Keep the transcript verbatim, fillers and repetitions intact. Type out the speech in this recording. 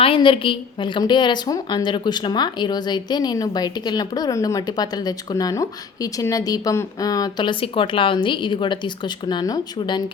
Hi అందరికీ, welcome to RS home. అందరూ కుశలమా? ఈరోజు అయితే నేను బయటికి వెళ్ళినప్పుడు రెండు మట్టి పాత్రలు తెచ్చుకున్నాను. ఈ చిన్న దీపం తులసి కోటలా ఉంది, ఇది కూడా తీసుకొచ్చుకున్నాను. చూడడానికి.